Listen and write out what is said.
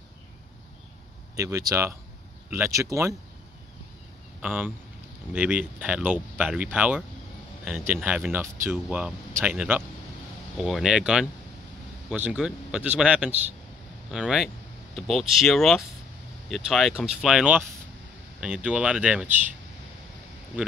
If it's a electric one, maybe it had low battery power and it didn't have enough to tighten it up, or an air gun wasn't good. But this is what happens. All right, the bolts shear off, your tire comes flying off, and you do a lot of damage. Look at